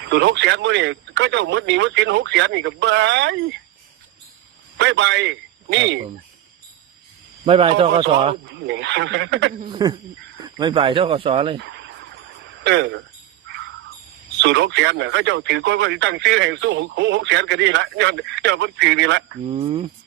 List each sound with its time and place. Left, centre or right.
0.1 s speech: right
4.8 s a man's voice: right
7.4 s speech: right
8.4 s speech: right
9.6 s a sound: centre
10.4 s speech: centre
11.6 s a sound: right
12.6 s speech: right
14.4 s speech: right
19.5 s speech: right